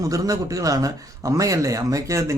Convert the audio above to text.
മുതിർന്ന കുട്ടികളാണ്, അമ്മയല്ലേ, അമ്മയ്ക്ക്.